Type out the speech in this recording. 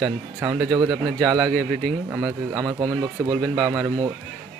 চান, সাউন্ডের জগতে আপনার যা লাগে এভরিথিং আমাকে আমার কমেন্ট বক্সে বলবেন বা আমার।